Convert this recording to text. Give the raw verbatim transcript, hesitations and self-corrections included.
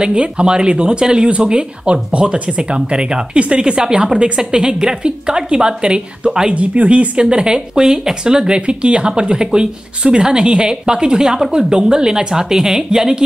डालेंगे, हमारे लिए दोनों चैनल यूज होंगे और बहुत अच्छे से काम करेगा। इस तरीके से आप यहां पर देख सकते हैं। ग्राफिक कार्ड की बात करें तो आई G P U ही इसके अंदर है, कोई एक्सटर्नल ग्राफिक की यहां पर जो है कोई सुविधा नहीं है। बाकी जो है यहां पर कोई डोंगल लेना चाहते हैं, यानी कि।